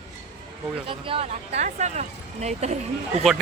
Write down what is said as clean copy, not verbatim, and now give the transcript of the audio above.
बघू शकता. विकत घ्यावं लागतं हा सगळं, नाहीतर फुकट.